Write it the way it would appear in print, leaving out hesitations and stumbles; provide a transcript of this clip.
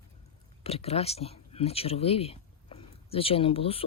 Прекрасні, нечервиві. Звичайно, було.